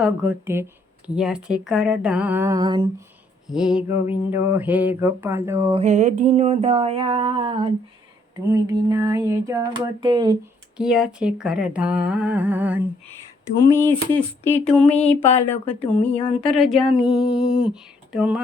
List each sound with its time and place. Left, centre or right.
0.0 s speech: centre
3.4 s speech: centre
4.1 s a sound: centre
5.8 s a sound: right
10.8 s speech: centre
13.7 s speech: centre